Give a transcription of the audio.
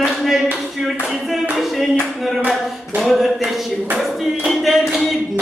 Найвищу лізу вишеньок нарвать, бо до тещі в гості їде рідна.